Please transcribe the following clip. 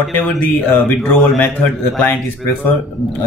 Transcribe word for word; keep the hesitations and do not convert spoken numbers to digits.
Whatever the uh, withdrawal method the client is prefer, uh,